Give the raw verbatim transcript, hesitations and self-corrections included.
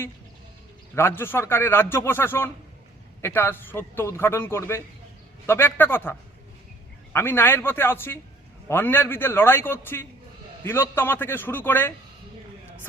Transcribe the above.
রাজ্য সরকারের রাজ্য প্রশাসন এটা সত্য উদ্ঘাটন করবে। তবে একটা কথা, আমি ন্যায়ের পথে আছি, অন্যায়ের বিরুদ্ধে লড়াই করছি। তিলোত্তমা থেকে শুরু করে।